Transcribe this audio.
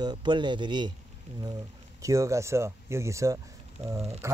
벌레들이 기어가서 여기서.